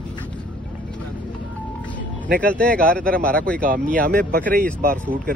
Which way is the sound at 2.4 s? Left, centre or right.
Centre.